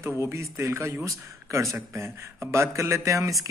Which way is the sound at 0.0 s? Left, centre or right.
Right.